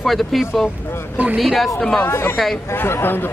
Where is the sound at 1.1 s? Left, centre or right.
Right.